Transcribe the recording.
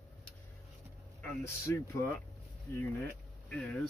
And the super unit is